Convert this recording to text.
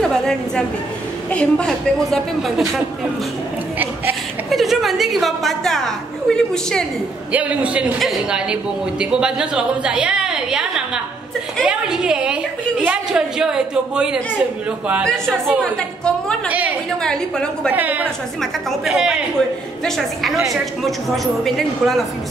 Banani Nzambe mba pe oza pe mbanda pema pe Jojo Mandeki bapata Wili Musheni. Ye Wili Musheni kuta alingaka ne bongo te, po bato nyonso bakomisa ya nanga ya Wili ye ya Jojo etoboyi na biso biloko wana. Choisi Matata komona pe Wili ngo ya lipa lango bata komona Choisi Matata ngo pe obaki boye pe Choisi alors cherche comment tu vois je bende Nicolas na fi.